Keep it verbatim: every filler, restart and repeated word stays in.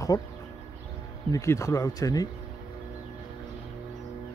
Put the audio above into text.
آخر ملي كيدخلوا عاوتاني.